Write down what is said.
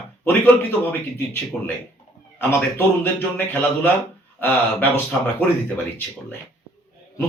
পরিকল্পিতভাবে কিন্তু ইচ্ছে করলে আমাদের তরুণদের জন্য খেলাধুলার ব্যবস্থা আমরা করে দিতে পারি ইচ্ছে করলে।